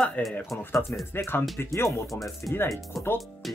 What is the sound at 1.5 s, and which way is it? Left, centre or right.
Speech, left.